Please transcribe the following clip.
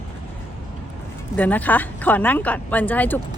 เดี๋ยวนะคะ ขอนั่งก่อน วันจะให้ทุก